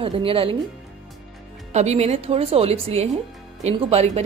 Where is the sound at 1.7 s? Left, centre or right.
Centre.